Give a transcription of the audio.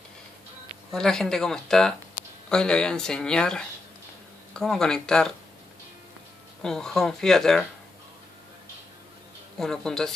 Hola gente, ¿cómo está? Hoy le voy a enseñar cómo conectar un home theater 1.5.